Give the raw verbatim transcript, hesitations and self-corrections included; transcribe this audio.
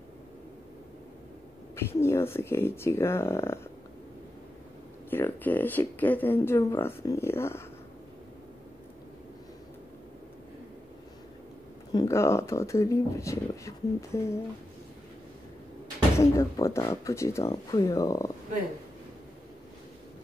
피니어스 게이지가 이렇게 쉽게 된 줄 몰랐습니다. 뭔가 더 들이붙이고 싶은데 생각보다 아프지도 않고요. 네.